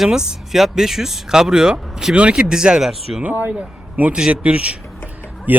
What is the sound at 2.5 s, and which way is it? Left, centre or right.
Speech, centre.